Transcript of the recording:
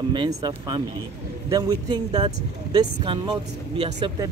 Mensah family, then we think that this cannot be accepted.